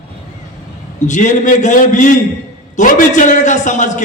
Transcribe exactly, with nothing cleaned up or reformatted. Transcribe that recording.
Gel में गए भी तो भी चलेगा समाज के.